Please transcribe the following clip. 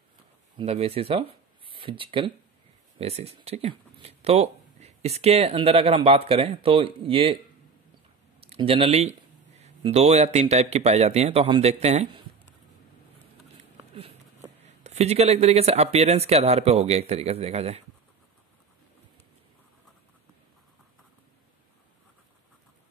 On the basis of physical basis, ठीक है। तो इसके अंदर अगर हम बात करें तो ये जनरली दो या तीन टाइप की पाई जाती हैं। तो हम देखते हैं फिजिकल एक तरीके से अपीयरेंस के आधार पे हो गया, एक तरीके से देखा जाए।